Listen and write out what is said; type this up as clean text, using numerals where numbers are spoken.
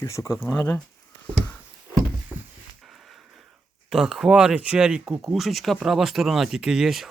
Все как надо. Так, фари, чері, кукушечка, права сторона тільки є.